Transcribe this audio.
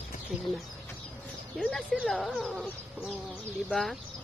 Ayan na. Yan na sila. Oh, di ba?